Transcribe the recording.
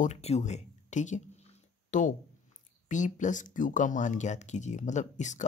और Q है, ठीक है। तो P plus Q का मान ज्ञात कीजिए, मतलब इसका।